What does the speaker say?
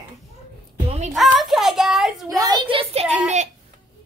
You want me just? Okay, guys, You want me just to end it?